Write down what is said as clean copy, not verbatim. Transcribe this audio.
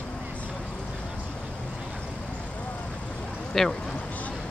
There we go.